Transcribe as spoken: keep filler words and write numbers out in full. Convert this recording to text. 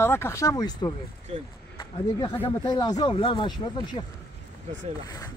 רק עכשיו הוא יסתובב. כן. אני אגיד לך גם מתי לעזוב, למה? שלא תמשיך. בסלע.